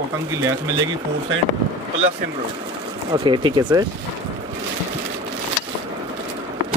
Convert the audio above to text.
Cotton की less मिलेगी, 4 side plus embroidery. Okay ठीक है सर।